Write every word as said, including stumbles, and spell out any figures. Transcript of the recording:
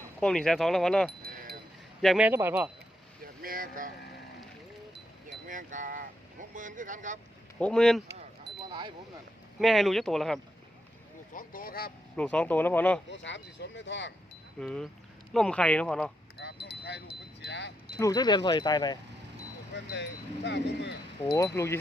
โคมนี่แสนสองแล้วพ่อเนาะ อยากแม่เจ้าบาทพ่อ แยกแม่กะ แยกแม่กะหกหมื่นคือกันครับ หกหมื่น ขายบ่หลายผมนั่น แม่ให้ลูกเจ้าตัวแล้วครับ ลูกสองตัวครับ ลูกสองตัวนะพ่อเนาะ ตัวสามสี่สมในท้อง อืมนมไข่นะพ่อเนาะ ครับนมไข่ลูกเพิ่นเสีย ลูกเจ้าเดือนพ่อจะตายไป ลูกเพิ่นในทราบมือ โอ้ลูก